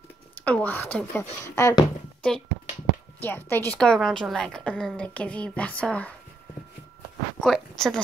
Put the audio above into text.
Oh, I don't feel. They just go around your leg and then they give you better grip to the